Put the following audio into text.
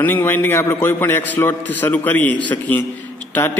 Running winding આપણે કોઈ પણ એક સ્લોટથી શરૂ કરી શકીએ. સ્ટાર્ટિંગ.